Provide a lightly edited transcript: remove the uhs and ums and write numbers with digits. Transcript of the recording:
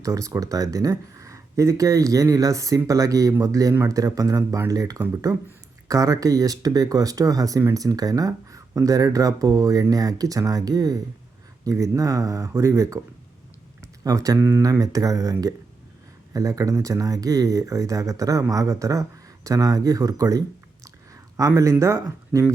ತೋರಿಸ್ಕೊಡ್ತಾ ಇದ್ದೀನಿ. ಇದಕ್ಕೆ ಏನಿಲ್ಲ, ಸಿಂಪಲಾಗಿ ಮೊದಲು ಏನು ಮಾಡ್ತೀರಪ್ಪ ಅಂದರೆ ಒಂದು ಬಾಣಲೆ ಇಟ್ಕೊಂಡ್ಬಿಟ್ಟು ಖಾರಕ್ಕೆ ಎಷ್ಟು ಬೇಕೋ ಅಷ್ಟು ಹಸಿಮೆಣಸಿನ್ಕಾಯಿನ ಒಂದೆರಡು ಡ್ರಾಪು ಎಣ್ಣೆ ಹಾಕಿ ಚೆನ್ನಾಗಿ ನೀವು ಇದನ್ನ ಹುರಿಬೇಕು. ಅವು ಚೆನ್ನಾಗಿ ಮೆತ್ತಗಾಗಂಗೆ ಎಲ್ಲ ಕಡೆಯೂ ಚೆನ್ನಾಗಿ ಇದಾಗೋ ಥರ ಮಾಗೋ ಥರ ಚೆನ್ನಾಗಿ ಹುರ್ಕೊಳ್ಳಿ. ಆಮೇಲಿಂದ ನಿಮಗೆ.